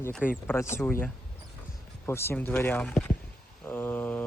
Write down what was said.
Який працює по всім дверям.